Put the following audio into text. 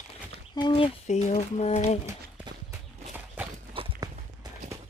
In your field, mate.